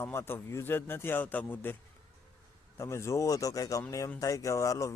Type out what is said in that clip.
આમાં તો વ્યૂઝ જ નથી આવતા મુદ્દે. તમે જોવો તો કંઈક અમને એમ થાય કે હવે હાલો.